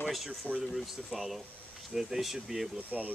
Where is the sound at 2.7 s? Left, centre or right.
Right.